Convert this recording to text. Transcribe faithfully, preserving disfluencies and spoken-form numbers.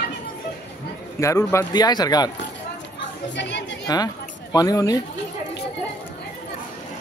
घर उर बात दिया है सरकार? हाँ, पानी उनी।